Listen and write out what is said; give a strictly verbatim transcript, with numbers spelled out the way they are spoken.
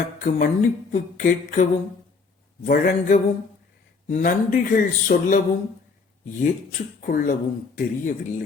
மன்னிப்பு கேட்கவும் வழங்கவும் நன்றிகள் சொல்லவும் ஏற்றுக்கொள்ளவும் தெரியவில்லை.